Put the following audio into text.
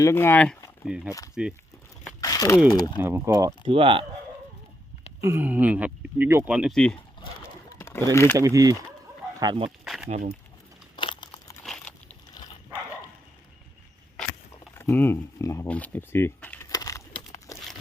เรื่องง่ายนี่ครับซี เออนะครับผมก็ถือว่า ครับโยกก่อน FC จะได้รู้จักวิธี ขาดหมดนะครับผม นะครับผม FC